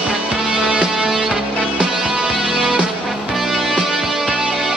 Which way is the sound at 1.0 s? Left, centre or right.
Centre.